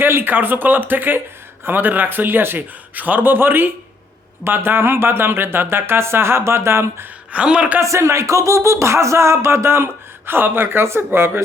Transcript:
কার্যকলাপ থেকে আমাদের রাগ চলিয়ে আসে। সর্বোপরি বাদাম বাদাম রে দাদা কাঁচা বাদাম, আমার কাছে নাইকো বুবু ভাজা বাদাম, আমার কাছে পাবে।